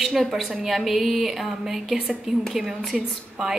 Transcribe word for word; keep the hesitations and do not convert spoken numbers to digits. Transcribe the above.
Person या मेरी आ, मैं कह सकती हूँ कि मैं उनसे इंस्पायर।